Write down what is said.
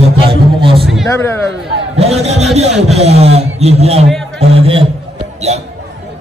Kɔ ebi mo so. Wɔlɛgɛ baabi a obiara yɛhia wo wɔlɛgɛ. Ya.